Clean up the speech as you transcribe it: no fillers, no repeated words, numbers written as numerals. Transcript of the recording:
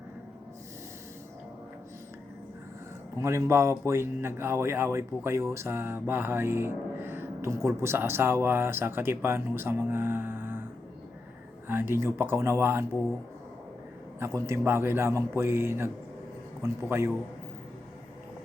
Kung halimbawa po ay nag-away-away po kayo sa bahay tungkol po sa asawa, sa katipan o sa mga hindi nyo pa kaunawaan po na konting bagay lamang po ay nag-kun po kayo.